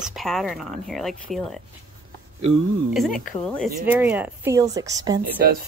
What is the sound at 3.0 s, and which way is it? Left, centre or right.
Speech, centre.